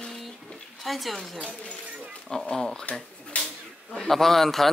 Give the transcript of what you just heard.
사진 찍어주세요. 그래. 아, 방은 다른.